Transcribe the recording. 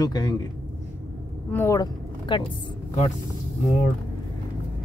जो कहेंगे। मोड़, कट्स। कट्स, मोड़।